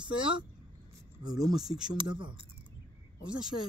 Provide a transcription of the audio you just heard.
נוסע, והוא לא משיג שום דבר. או זה.